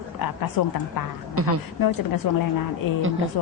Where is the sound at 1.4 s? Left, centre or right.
Right.